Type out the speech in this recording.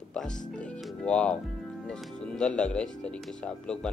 तो बस देखिए, वाह कितना सुंदर लग रहा है। इस तरीके से आप लोग बना।